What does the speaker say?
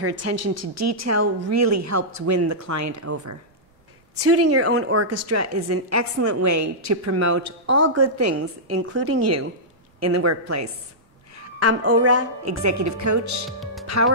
Her attention to detail really helped win the client over. Tooting your own orchestra is an excellent way to promote all good things, including you, in the workplace. I'm Ora, Executive Coach, Power.